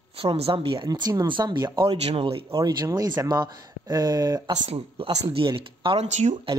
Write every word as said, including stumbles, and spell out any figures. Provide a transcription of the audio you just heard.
From Zambia، انت من زامبيا. Originally، originally زعما آه، أصل، الأصل ديالك. Aren't you؟